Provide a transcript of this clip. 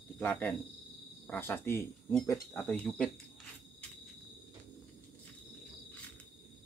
Di Klaten, prasasti Ngupit atau Yupit.